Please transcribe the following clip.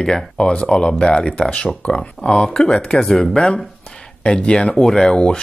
Az alapbeállításokkal. A következőkben egy ilyen Oreo.